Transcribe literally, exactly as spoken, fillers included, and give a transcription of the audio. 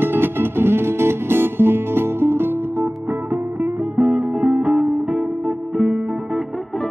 (no speech)